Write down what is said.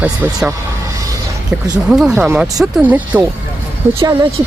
Якась в очах. Я кажу, голограма, а що то не то? Хоча наче.